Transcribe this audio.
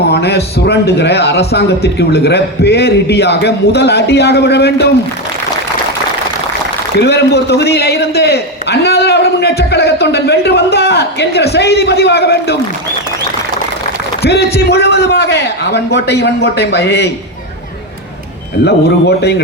சுரண்டுகிற அரசாங்கத்திற்கு விழுகிற பேரிடியாக முதல் அடியாக விட வேண்டும். திருவெறும்பூர் தொகுதியில இருந்து அண்ணா திராவிட முன்னேற்ற கழக தொண்டன் வென்று வந்தார் என்கிற செய்தி பதிவாக வேண்டும். திருச்சி முழுவதுமாக அவன் கோட்டை இவன் கோட்டை பையே எல்லாம் ஒரு கோட்டையும்.